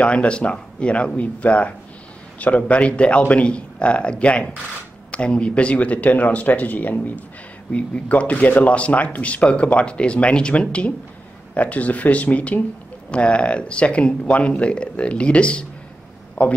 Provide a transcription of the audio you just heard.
Behind us now. You know, we've sort of buried the Albany game, and we're busy with the turnaround strategy. And we got together last night. We spoke about it as management team. That was the first meeting. Second one, the leaders.